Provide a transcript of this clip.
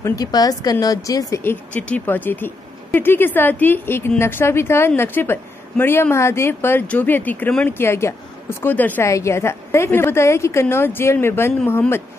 उनके पास कन्नौज जेल से एक चिट्ठी पहुंची थी। चिट्ठी के साथ ही एक नक्शा भी था। नक्शे पर मड़िया महादेव पर जो भी अतिक्रमण किया गया उसको दर्शाया गया था। विधायक ने बताया कि कन्नौज जेल में बंद मोहम्मद